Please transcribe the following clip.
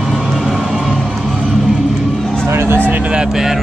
Started listening to that band.